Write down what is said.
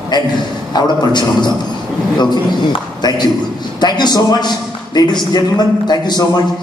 And അവിടെ പ്രക്ഷണം. Okay, thank you, thank you so much, ladies and gentlemen, thank you so much.